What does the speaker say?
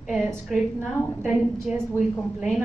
script now, then Jest will complain.